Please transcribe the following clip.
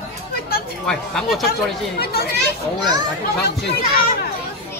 喂，等我出咗你先。好啦，大公炒唔先。